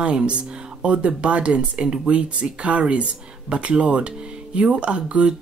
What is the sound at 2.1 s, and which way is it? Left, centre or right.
Speech, right.